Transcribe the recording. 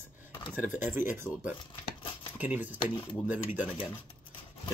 Inside of every episode, but Kenny vs. Spenny will never be done again.